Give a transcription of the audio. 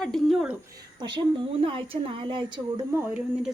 അടിഞ്ഞോളും. പക്ഷേ 3 ആഴ്ച 4 ആഴ്ച കൂടുമ്പോൾ ഓരോന്നിന്റെ.